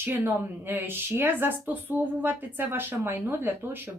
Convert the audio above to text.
Чином ще застосовувати це ваше майно для того, щоб